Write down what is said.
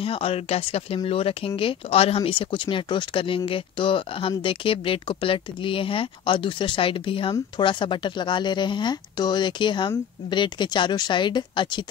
हैं और गैस का फ्लेम लो रखेंगे तो और हम इसे कुछ मिनट रोस्ट कर लेंगे। तो हम देखिए ब्रेड को पलट लिए हैं और दूसरे साइड भी हम थोड़ा सा बटर लगा ले रहे हैं। तो देखिए हम ब्रेड के चारों साइड अच्छी